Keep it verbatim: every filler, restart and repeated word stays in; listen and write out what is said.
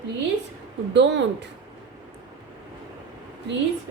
Please don't. Please.